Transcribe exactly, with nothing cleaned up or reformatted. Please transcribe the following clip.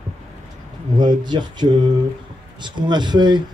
On va dire que ce qu'on a fait.